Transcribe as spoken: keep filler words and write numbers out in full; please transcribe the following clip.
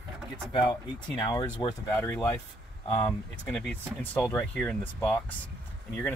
It gets about eighteen hours worth of battery life. Um, it's gonna be installed right here in this box, and you're gonna